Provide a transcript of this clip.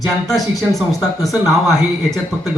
जनता शिक्षण संस्था कसं नाव आहे याच्यात फक्त.